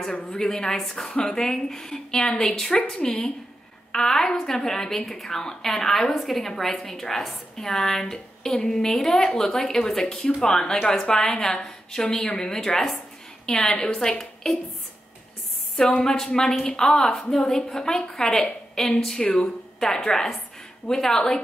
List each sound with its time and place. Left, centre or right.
0.0 s a woman's voice: centre
15.9 s a woman's voice: centre